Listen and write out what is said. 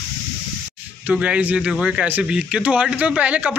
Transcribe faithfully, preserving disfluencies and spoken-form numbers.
तो गाइस ये देखो ये कैसे भीग के, तू हट तो पहले कपड़े।